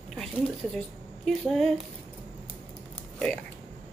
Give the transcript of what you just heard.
Gosh, I need scissors. Useless. There we are.